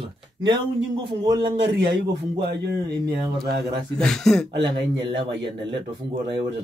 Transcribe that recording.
Neeku inji inko funguo le ngari ai, iko funguo ajo eniaku taa kira sidai. Ole Nkai ninye ele payian ele to funguo taa iutita.